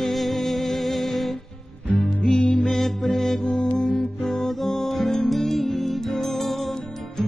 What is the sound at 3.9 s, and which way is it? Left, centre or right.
Music, centre.